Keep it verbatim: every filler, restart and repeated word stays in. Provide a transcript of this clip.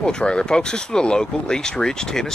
Trailer. Folks, this is a local East Ridge, Tennessee.